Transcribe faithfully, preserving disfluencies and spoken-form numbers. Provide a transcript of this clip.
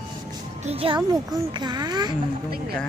Chị có một con cá. Ừ, con cá.